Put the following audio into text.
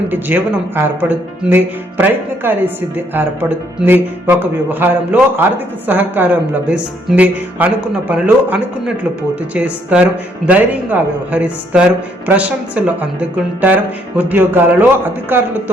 జీవనం ఏర్పడుతుంది. ప్రయత్నకారి సిద్ధి ఏర్పడుతుంది. ఒక వ్యవహారంలో ఆర్థిక సహకారం లభిస్తుంది. అనుకున్న పనులు అనుకున్నట్లు పూర్తి చేస్తారు. ధైర్యంగా వ్యవహరిస్తారు. ప్రశంసలు అందుకుంటారు. ఉద్యోగాలలో అధికారులతో